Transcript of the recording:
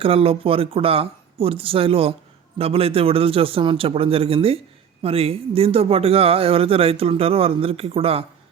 ఎకరాల లోపు వారికి కూడా పూర్తి స్థాయిలో డబ్బులు అయితే విడుదల చేస్తామని చెప్పడం జరిగింది. మరి దీంతో పాటుగా ఎవరైతే రైతులు ఉంటారో వారందరికీ కూడా.